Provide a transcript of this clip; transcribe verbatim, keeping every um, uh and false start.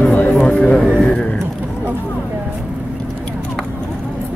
Fuck out of here.